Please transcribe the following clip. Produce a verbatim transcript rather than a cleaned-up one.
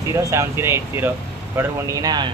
Zero seven zero eight zero தொடர்பு கொண்டீங்கன்னா.